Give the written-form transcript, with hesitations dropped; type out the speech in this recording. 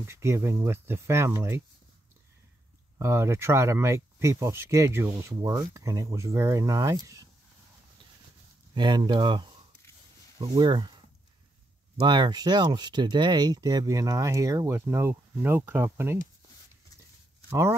Thanksgiving with the family to try to make people's schedules work, and it was very nice. And but we're by ourselves today, Debbie and I here with no company. All right.